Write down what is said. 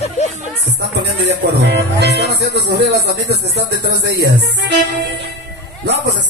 Se están poniendo de acuerdo. Están haciendo sufrir las damitas que están detrás de ellas. No, pues así.